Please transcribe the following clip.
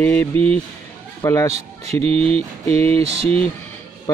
AB plus 3AC।